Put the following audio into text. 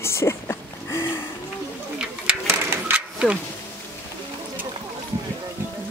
Все.